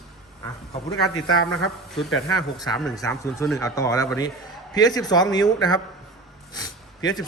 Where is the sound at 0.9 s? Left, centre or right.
Left.